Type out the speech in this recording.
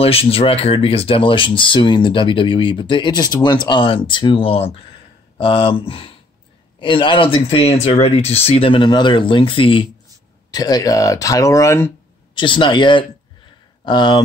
Demolition's record because Demolition's suing the WWE, but it just went on too long. And I don't think fans are ready to see them in another lengthy title run. Just not yet.